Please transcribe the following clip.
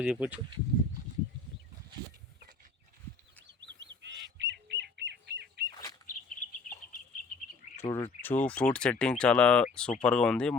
చెప్పొచ్చు. చూడొచ్చు, fruit setting చాలా సూపర్గా ఉంది.